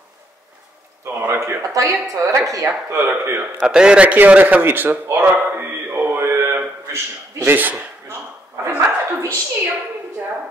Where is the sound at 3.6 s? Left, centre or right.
Centre.